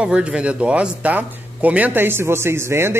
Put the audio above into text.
Favor de vender dose, tá? Comenta aí se vocês vendem.